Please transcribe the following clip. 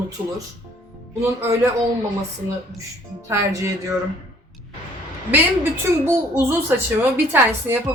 Unutulur. Bunun öyle olmamasını tercih ediyorum. Benim bütün bu uzun saçımı bir tanesini yapıp